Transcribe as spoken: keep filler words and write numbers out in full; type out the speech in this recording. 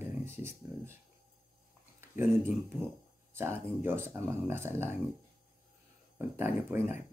And sisters. Ganon din po sa ating Diyos Amang nasa langit. Pag tayo po ay.